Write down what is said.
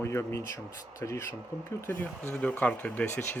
Моєму іншому старішому комп'ютері з відеокартою 10.